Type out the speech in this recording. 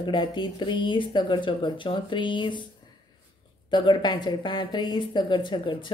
તગડા 33, તગડ ચોગડ 34, તગડ પાંચડ 35, તગડ છગડ.